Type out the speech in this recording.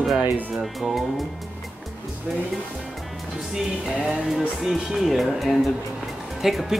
Guys, go this way to see and see here and take a picture.